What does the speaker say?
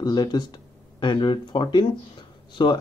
Latest Android 14. So